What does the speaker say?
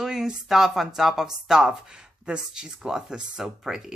Doing stuff on top of stuff. This cheesecloth is so pretty.